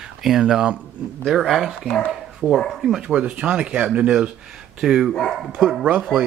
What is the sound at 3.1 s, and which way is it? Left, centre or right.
Speech, right.